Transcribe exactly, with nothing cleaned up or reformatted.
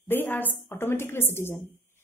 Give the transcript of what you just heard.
They are automatically citizen.